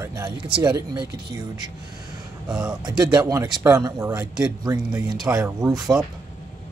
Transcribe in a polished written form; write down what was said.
Right now. You can see I didn't make it huge. I did that one experiment where I did bring the entire roof up.